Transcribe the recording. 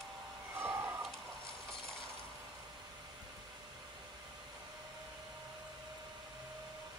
(no speech)